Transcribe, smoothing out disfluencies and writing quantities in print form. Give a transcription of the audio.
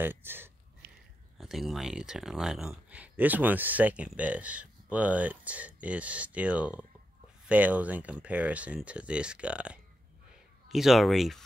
I think we might need to turn the light on. This one's second best, but it still fails in comparison to this guy. He's already